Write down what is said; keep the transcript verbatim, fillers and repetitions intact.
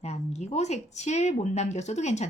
남기고 색칠 못 남겼어도 괜찮다.